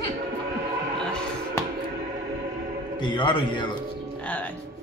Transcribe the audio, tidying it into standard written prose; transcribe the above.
Okay, you're out of yellow. All right.